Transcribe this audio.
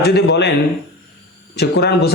যদি বলেন যে কোরআন বোঝা